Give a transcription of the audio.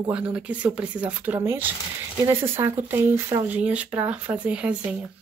Guardando aqui se eu precisar futuramente. E nesse saco tem fraldinhas pra fazer resenha.